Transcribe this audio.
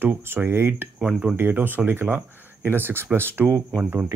2, so 8 128-உம் சொல்லிக்கலாம், இல்லை 6 + 2 120.